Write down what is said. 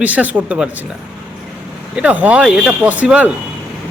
বিশ্বাস করতে পারছি না। এটা হয়, এটা পসিবল?